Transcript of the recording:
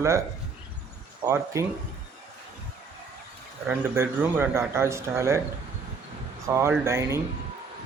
Parking, ரெண்டு bedroom, ரெண்டு attach toilet, hall, dining.